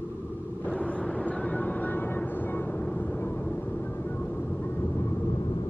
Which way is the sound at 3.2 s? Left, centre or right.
Left.